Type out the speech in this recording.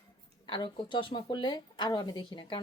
আরও চশমা পরলে আরও আমি দেখি না, কারণ।